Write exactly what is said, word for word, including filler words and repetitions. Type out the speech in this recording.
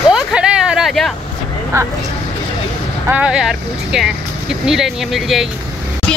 ओ खड़ा है यार, आजा। आओ यार, पूछ के आए कितनी लेनी है, मिल जाएगी। अभी।